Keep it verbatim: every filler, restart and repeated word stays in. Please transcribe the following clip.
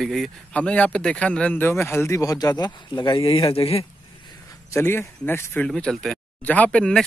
गई है। हमने यहाँ पे देखा नरेंद्र देव में हल्दी बहुत ज़्यादा लगाई गई है हर जगह। चलिए नेक्स्ट फील्ड में चलते हैं, जहाँ पे नेक्स्ट।